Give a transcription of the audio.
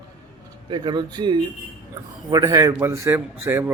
ఇక్కడ నుంచి ఒకటి హై మళ్ళీ సేమ్.